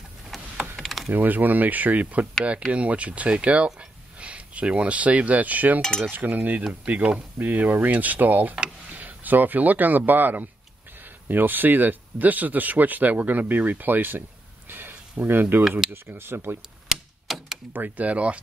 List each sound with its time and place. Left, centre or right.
0.7 s mechanisms: centre
1.1 s speech: right
5.8 s cutlery: centre
6.0 s speech: right
7.3 s speech: right
14.7 s a sound: right
15.9 s speech: right
16.9 s typewriter: centre
17.7 s speech: right